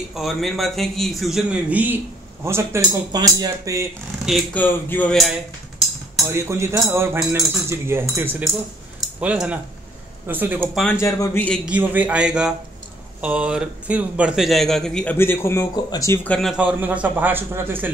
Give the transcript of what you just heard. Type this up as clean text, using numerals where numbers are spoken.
और मेन बात है कि फ्यूचर में भी हो सकता है देखो 5000 पे एक गिव अवे आए। और ये कौन जीता? और भाई नेमेसिस जीत गया है फिर से। देखो बोला था ना दोस्तों, देखो 5000 पर भी एक गिव अवे आएगा और फिर बढ़ते जाएगा, क्योंकि अभी देखो मेरे को अचीव करना था और मैं थोड़ा सा बाहर से थोड़ा था इसलिए।